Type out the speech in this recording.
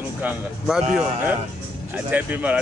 Kanga. Babio. Type mara.